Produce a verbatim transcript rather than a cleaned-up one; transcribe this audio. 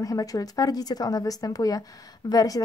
Czyli twardzicy, to ona występuje w wersji.